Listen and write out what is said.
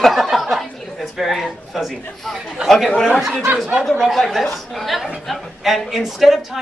It's very fuzzy. Okay, what I want you to do is hold the rope like this, and instead of tying